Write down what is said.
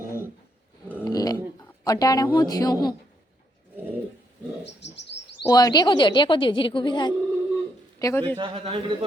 એટલે અટાણે હું થયું હું? ઓ, ટેકો દ્યો, ટેકો દ્યો, જીરીક ઊભી થાય, ટેકો દ્યો.